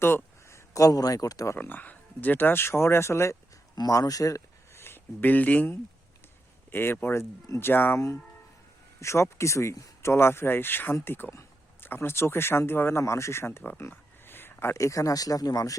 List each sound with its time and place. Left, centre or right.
0.0 s a sound: left
0.7 s speech: left
1.5 s speech: left
3.8 s speech: left
4.8 s speech: left
6.7 s speech: left
7.9 s speech: left
14.7 s speech: left